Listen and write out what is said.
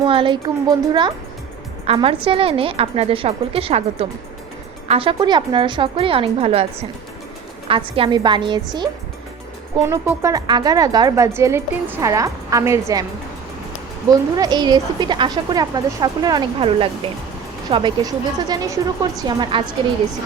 আলাইকুম বন্ধুরা, আমার চ্যানেলে আপনাদের সকলকে স্বাগতম। আশা করি আপনারা সকলেই অনেক ভালো আছেন। আজকে আমি বানিয়েছি কোনো প্রকার আগার আগার বা জেলেটিন ছাড়া আমের জ্যাম। বন্ধুরা, এই রেসিপিটা আশা করি আপনাদের সকলের অনেক ভালো লাগবে। সবাইকে শুভেচ্ছা জানিয়ে শুরু করছি আমার আজকের এই রেসিপি।